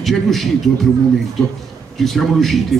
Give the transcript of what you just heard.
Ci è riuscito per un momento, ci siamo riusciti.